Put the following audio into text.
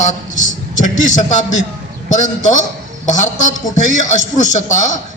छठी शताब्दीपर्यंत भारतात कुठेही अस्पृश्यता.